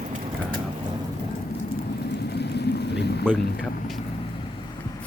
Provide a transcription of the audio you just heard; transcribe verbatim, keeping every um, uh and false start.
ครับผม ริมบึงครับ